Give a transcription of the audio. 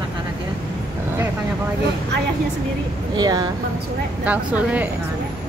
Anak-anak ya. Oke, tanya apa lagi? Ayahnya sendiri. Iya. Bang Sule. Kang Sule.